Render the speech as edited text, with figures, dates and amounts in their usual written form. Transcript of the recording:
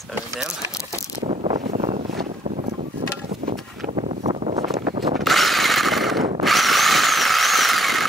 Să vedem.